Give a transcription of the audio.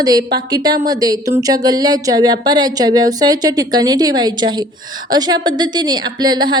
पाकिटामध्ये तुमच्या गल्ल्याच्या, व्यापाऱ्याच्या, व्यवसायाच्या ठिकाणी ठेवायचे आहे. अशा पद्धतीने आपल्याला हा.